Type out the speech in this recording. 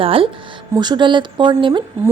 ডাল, মুসুর ডালের পর নেবেন।